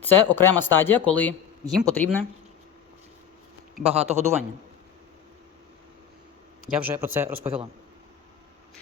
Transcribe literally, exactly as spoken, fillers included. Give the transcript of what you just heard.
Це окрема стадія, коли їм потрібне багато годування. Я вже про це розповіла.